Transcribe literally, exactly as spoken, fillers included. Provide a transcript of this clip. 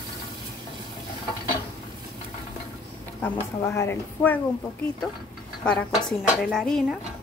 Vamos a bajar el fuego un poquito para cocinar la harina.